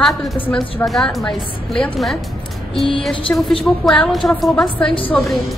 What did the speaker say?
Rápido, pensamento devagar, mais lento, né? E a gente teve um fishbowl com ela, onde ela falou bastante sobre